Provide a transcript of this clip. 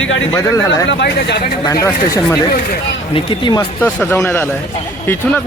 बदल झाला आहे बांद्रा स्टेशनमध्ये आणि किती मस्त सजवण्यात आलं आहे. इथूनच.